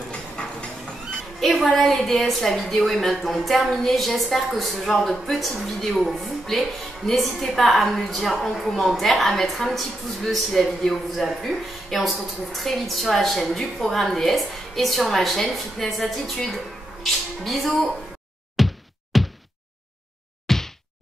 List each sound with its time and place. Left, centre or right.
0.1 s a sound: centre
1.4 s a woman's voice: centre
18.6 s whack: centre
20.4 s whack: centre